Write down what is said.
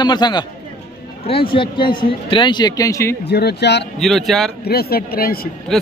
Number Sanga. 8381. 8381. 04. 04. 6383.